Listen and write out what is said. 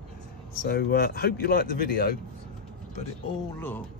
So hope you like the video, but it all looks